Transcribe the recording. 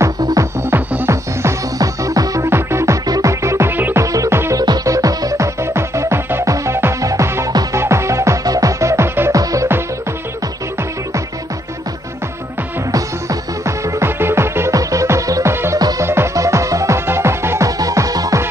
(no speech)